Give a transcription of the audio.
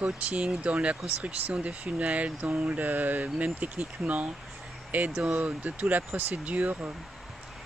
Coaching, dans la construction des funnels, même techniquement, et de toute la procédure.